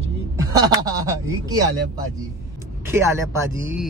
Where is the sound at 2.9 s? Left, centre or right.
Centre.